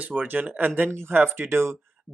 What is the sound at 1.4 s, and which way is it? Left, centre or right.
Speech, right.